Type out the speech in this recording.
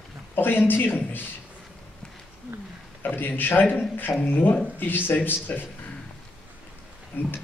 Orientieren mich. Aber die Entscheidung kann nur ich selbst treffen. Und